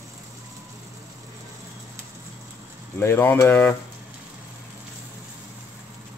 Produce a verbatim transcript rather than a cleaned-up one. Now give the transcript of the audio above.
Lay it on there.